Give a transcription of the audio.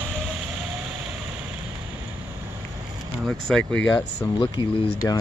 It looks like we got some looky-loos down.